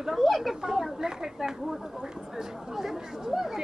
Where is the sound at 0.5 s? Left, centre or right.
Centre.